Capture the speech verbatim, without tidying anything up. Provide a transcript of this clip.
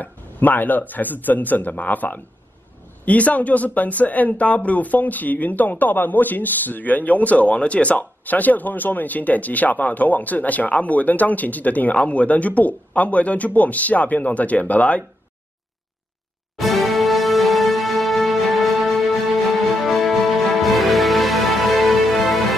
买了才是真正的麻烦。以上就是本次 N W 风起云动盗版模型始源勇者王的介绍，详细的图文说明请点击下方的图文网志。那喜欢阿姆的文章，请记得订阅阿姆的灯具部，阿姆的灯具部，我们下篇章再见，拜拜。